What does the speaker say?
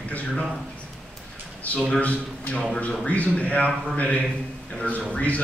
Because you're not. So there's, you know, there's a reason to have permitting, and there's a reason.